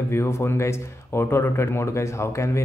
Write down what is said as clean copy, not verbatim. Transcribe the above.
Vivo phone guys, auto rotate mode guys. How can we